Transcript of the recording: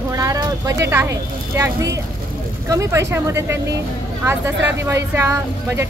होणारं बजेट आहे ते अगदी कमी पैशामध्ये त्यांनी आज दसरा दिवाळीच्या बजेट.